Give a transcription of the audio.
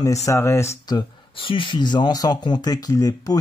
Mais ça reste suffisant, sans compter qu'il est